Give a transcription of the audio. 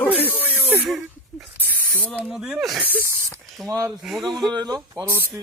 শুভ জন্মদিন, তোমার শুভকামনা রইল পরবর্তী।